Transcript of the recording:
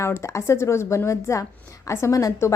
आवडतं, असंच रोज बनवत जा, असं म्हणत तो.